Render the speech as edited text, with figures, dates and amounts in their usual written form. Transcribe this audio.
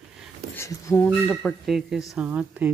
Chiffon दुपट्टे के साथ हैं।